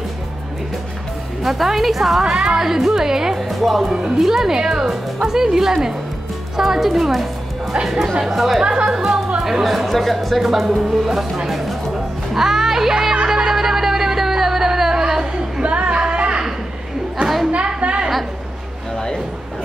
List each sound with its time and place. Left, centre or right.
1.4 s speech: centre
2.3 s a woman's voice: right
2.6 s speech: centre
3.3 s speech: centre
3.9 s a woman's voice: centre
4.2 s a woman's voice: centre
8.6 s a woman's voice: right
8.9 s speech: centre
12.4 s music: centre
15.6 s singing: right
16.1 s a sound: right
17.7 s a sound: right